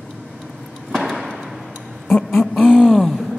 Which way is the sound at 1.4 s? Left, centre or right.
Centre.